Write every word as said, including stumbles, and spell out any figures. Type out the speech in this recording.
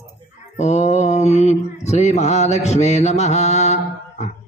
ఓం శ్రీ మహాలక్ష్మే నమః.